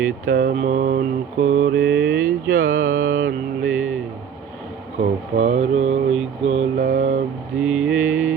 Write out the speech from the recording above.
তেমন করে জানলে খোপার ওই গোলাপ দিয়ে।